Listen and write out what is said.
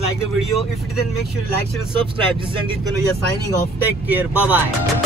Like the video. If it then make sure you like, share and subscribe. This is Ankit Kanodia signing off. Take care. Bye bye.